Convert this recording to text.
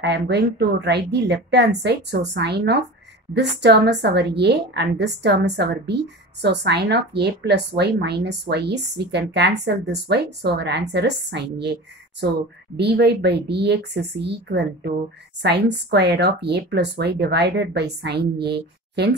I am going to write the left hand side. So sine of this term is our A and this term is our B. So sine of A plus y minus y is, we can cancel this y. So our answer is sine A. So dy by dx is equal to sine square of A plus y divided by sine A. Hence